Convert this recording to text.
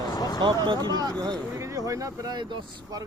সবটা কি বিক্রি হয়? 20 কেজি হয় না, প্রায় 10-12।